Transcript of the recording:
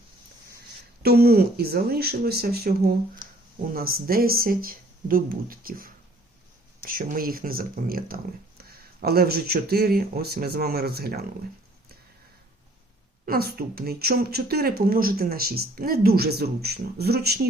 Тому і залишилося всього у нас 10 добутків, що ми їх не запам'ятали. Але вже 4 ось ми з вами розглянули. Наступний. 4 помножити на 6. Не дуже зручно. Зручніше.